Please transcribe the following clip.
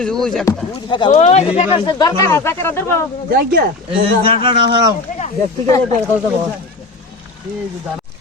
ওই যে একটা। ওই যে দরকার আছে। এই যে জায়গাটা।